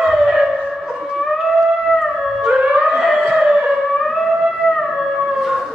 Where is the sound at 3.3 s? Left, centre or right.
Centre.